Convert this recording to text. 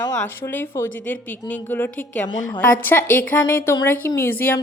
আসলেই ফৌজিদের পিকনিকগুলো ঠিক কেমন হয়। আচ্ছা, এখানে তোমরা কি মিউজিয়াম?